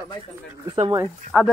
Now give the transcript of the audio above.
समय।